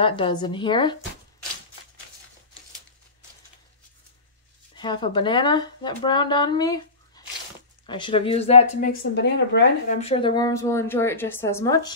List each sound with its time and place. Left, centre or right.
0.0 s a woman's voice: centre
4.7 s speech: centre; by 9.9 s left
9.9 s a woman's voice: centre